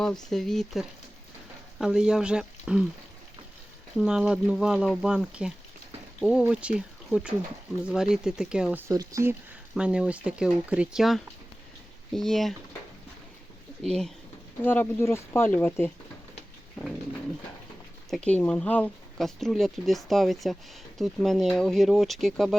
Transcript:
Вітер, але я вже наладнувала у банки овочі. Хочу зварити таке асорті. У мене ось таке укриття є. І зараз буду розпалювати такий мангал, каструля туди ставиться. Тут в мене огірочки, кабачки.